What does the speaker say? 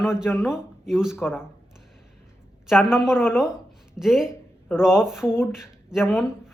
জন্য ইউজ করা। 4 নম্বর হলো যে র ফুড, যেমন।